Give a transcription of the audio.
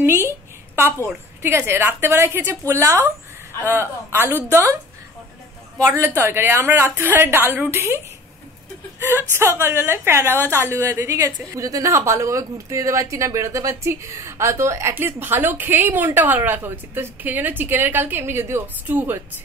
নি পাঁপড়, ঠিক আছে। রাত্রেবেলায় খেয়েছে পোলাও, আলুর দম, পটলের তরকারি। আমরা রাত্রেবেলায় ডাল রুটি, সকালবেলায় ফেনা ভাত আলু ভাতে, ঠিক আছে। পুজোতে না ভালোভাবে ঘুরতে যেতে পারছি না বেরোতে পারছি, তো অ্যাটলিস্ট ভালো খেয়েই মনটা ভালো রাখা উচিত। তো খেয়ে জন্য চিকেনের কালকে এমনি যদিও স্টু হচ্ছে।